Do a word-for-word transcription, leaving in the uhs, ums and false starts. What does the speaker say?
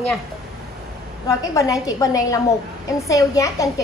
Nha. Rồi cái bình này anh chị, bình này là một em sale giá cho anh chị.